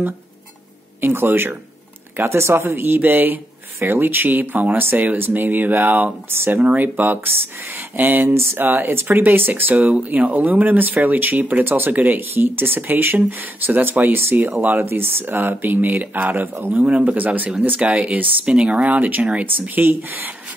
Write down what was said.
Enclosure. Got this off of eBay, fairly cheap. I want to say it was maybe about $7 or $8, and it's pretty basic. So, you know, aluminum is fairly cheap, but it's also good at heat dissipation. So that's why you see a lot of these being made out of aluminum, because obviously when this guy is spinning around, it generates some heat.